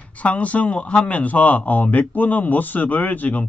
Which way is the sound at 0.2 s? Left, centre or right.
Left.